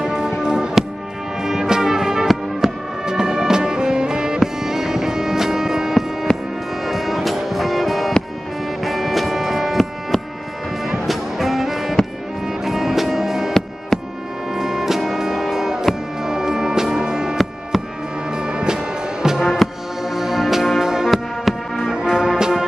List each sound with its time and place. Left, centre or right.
0.0 s music: centre
6.3 s music: centre
6.8 s music: centre
13.5 s music: centre
14.5 s music: centre
21.9 s music: centre